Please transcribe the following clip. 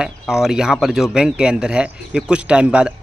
और यहाँ पर जो बैंक के अंदर है ये कुछ टाइम बाद।